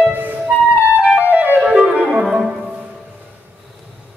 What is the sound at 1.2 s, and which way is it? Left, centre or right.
Music, right.